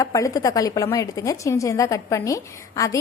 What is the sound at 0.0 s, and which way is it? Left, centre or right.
A woman's voice, centre.